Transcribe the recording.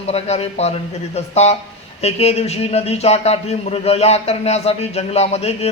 प्रकारे पालन करीत असता एके दिवशी नदीच्या काठी मृगया करण्यासाठी जंगलामध्ये गेला.